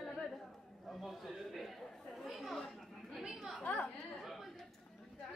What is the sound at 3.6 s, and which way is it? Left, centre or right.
Speech, left.